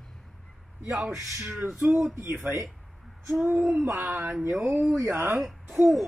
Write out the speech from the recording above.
要施足地肥，猪马牛羊兔。